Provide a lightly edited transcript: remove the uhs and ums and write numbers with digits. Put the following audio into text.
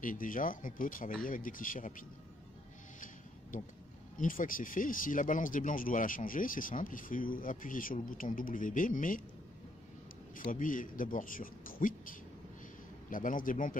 Et déjà, on peut travailler avec des clichés rapides. Donc, une fois que c'est fait, si la balance des blancs, je dois la changer, c'est simple, il faut appuyer sur le bouton WB, mais il faut appuyer d'abord sur Quick. La balance des blancs.